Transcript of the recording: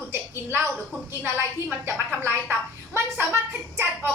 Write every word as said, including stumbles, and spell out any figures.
คุณจะกินเหล้าหรือคุณกินอะไรที่มันจะมาทำลายตับ มันสามารถขจัดออก